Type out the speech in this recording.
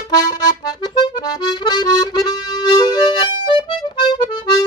(no speech)